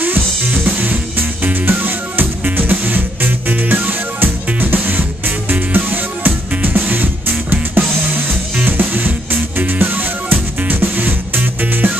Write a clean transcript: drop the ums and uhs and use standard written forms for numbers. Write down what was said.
(no speech)